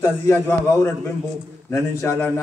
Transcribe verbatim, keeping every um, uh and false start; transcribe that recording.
تزیہ جوان غور اٹ بمبو نن انشاءاللہ۔